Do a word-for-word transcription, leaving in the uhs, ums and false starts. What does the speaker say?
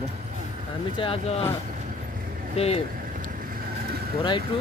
हामी चाहिँ आज त्यही घोराई टु।